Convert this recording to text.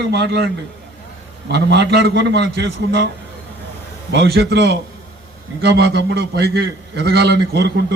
మాట్లాడండి, మనం మాట్లాడుకొని మనం చేసుకుందాం. భవిష్యత్తులో ఇంకా మా తమ్ముడు పైకి ఎదగాలని కోరుకుంటూ.